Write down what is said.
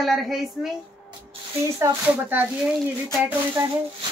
Colour है इसमें, piece आपको बता दिए है। ये भी पेट्रोल का है।